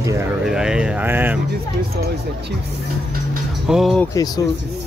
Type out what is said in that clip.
Yeah, really, I am. This place is a chief. Oh, okay. So.